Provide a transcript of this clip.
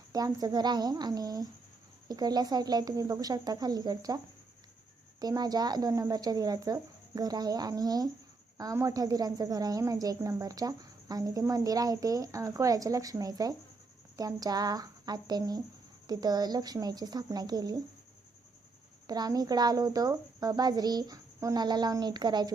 ते आमचं घर आहे आणि इकडल्या साईडला तुम्ही बघू शकता खालीकडच्या, ते माझ्या 2 नंबरच्या धीराचं घर आहे आणि हे मोठ्या धीरांचं घर आहे, म्हणजे 1 नंबरच्या. आणि ते मंदिर आहे ते कोळ्याच्या लक्ष्मीचं आहे. ते आमच्या आत्यानी तिथं लक्ष्मीची स्थापना केली. तर आम्ही इकडं आलो होतो बाजरी उन्हाला लावून नीट करायची.